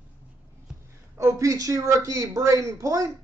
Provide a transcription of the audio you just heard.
O-Pee-Chee rookie, Brayden Point.